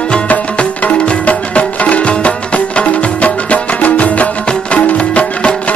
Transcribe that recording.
(no speech)